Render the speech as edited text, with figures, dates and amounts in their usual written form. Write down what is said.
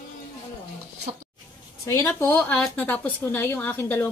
So, yan na po at natapos ko na yung aking dalawang